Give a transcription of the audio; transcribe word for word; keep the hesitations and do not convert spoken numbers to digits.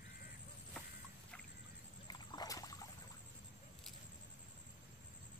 (no speech)